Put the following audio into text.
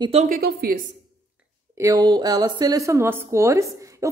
Então, o que que eu fiz? Ela selecionou as cores, eu